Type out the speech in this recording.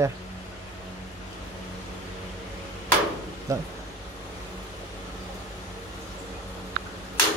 Đấy.